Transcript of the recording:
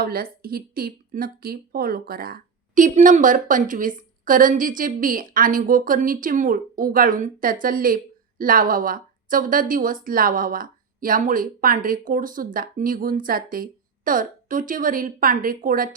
लावल्यास ही टीप नक्की फॉलो करा. टीप नंबर 25, करंजीचे बी आणि गोकर्णीचे मूळ उगाळून त्याचा लेप लावावा. 14 दिवस लावावा. यामुळे पांढरे कोडसुद्धा निघून जाते. तर त्वचेवरील पांढरे कोडाचे.